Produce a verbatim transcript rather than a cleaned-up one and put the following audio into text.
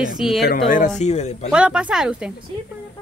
Es cierto. Pero madera sí, de palito. ¿Puedo pasar usted? Sí, puede pasar.